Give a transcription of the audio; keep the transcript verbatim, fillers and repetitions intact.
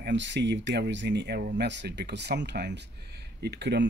And see if there is any error message, because sometimes it couldn't.